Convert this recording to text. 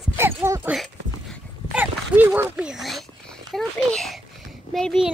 We won't be late. It'll be maybe an